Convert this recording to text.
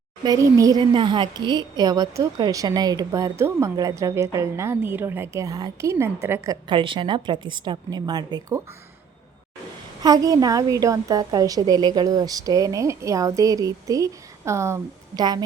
ಬರೀ ನೀರನ್ನು ಹಾಕಿ ಯಾವತ್ತೂ ಕಳಶನ ಇಡಬಾರ್ದು. ಮಂಗಳದ್ರವ್ಯಗಳನ್ನ ನೀರೊಳಗೆ ಹಾಕಿ ನಂತರ ಕಳಶನ ಪ್ರತಿಷ್ಠಾಪನೆ ಮಾಡಬೇಕು. ಹಾಗೆ ನಾವಿಡೋವಂಥ ಕಳಶದ ಎಲೆಗಳು ಅಷ್ಟೇ, ಯಾವುದೇ ರೀತಿ ಡ್ಯಾಮೇಜ್.